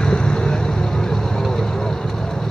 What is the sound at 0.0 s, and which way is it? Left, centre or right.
Vehicle, left.